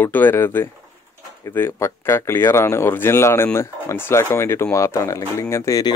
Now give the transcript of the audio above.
Doubt വരരുത്, ഇത് പക്ക clear ആണ്, ഒറിജിനലാണെന്ന് മനസ്സിലാക്കാൻ വേണ്ടിയിട്ട് മാത്രമാണ്. അല്ലെങ്കിൽ ഇങ്ങനത്തെ ഏരിയ.